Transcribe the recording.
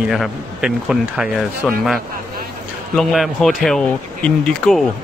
นี่นะครับ เป็นคนไทยส่วนมาก โรงแรม Hotel Indigo.